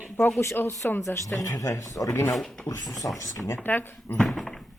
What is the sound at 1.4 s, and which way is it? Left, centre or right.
Speech, left.